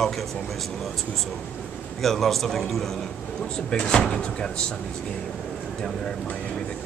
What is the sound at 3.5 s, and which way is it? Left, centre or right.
Speech, centre.